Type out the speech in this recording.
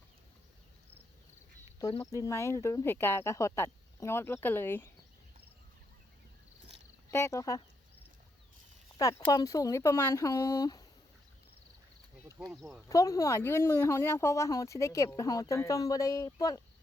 ต้นมักดินไม้หรือต้นเพกาก็พอตัดยอดแล้วก็เลย แตกแล้วค่ะ ตัดความสูงนี่ประมาณเฮา มันก็ท่วมหัว ท่วมหัวยื่นมือเฮาเนี่ยเพราะว่าเฮาสิได้เก็บเฮาจำบ่ได้ปวด